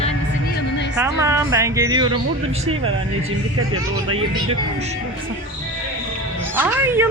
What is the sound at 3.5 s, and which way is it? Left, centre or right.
Speech, right.